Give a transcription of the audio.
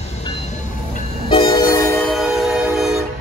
(no speech)